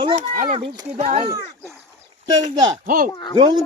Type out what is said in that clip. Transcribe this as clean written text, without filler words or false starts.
હાલો, ડૂબકી દે, હાલો. દાદા. હો. જો હું.